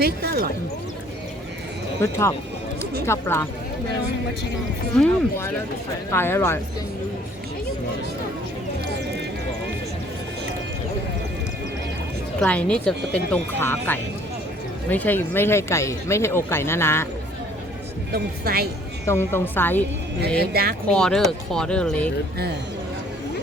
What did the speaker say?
พริกก็อร่อย รสชอบ ชอบปลา อืมไก่อร่อย ไก่นี่จะเป็นตรงขาไก่ ไม่ใช่ไก่ ไม่ใช่อกไก่นะนะ ตรงไส้ ตรง side leg quarter leg เออ